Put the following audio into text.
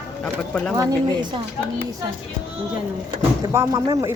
Dapat pala Kuhanin mo mabili. isa. Kunin mo isa. Andiyan, oh. Diba mamaya.